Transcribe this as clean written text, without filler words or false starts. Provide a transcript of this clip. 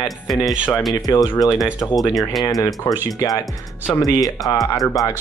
Finish, so I mean it feels really nice to hold in your hand. And of course you've got some of the OtterBox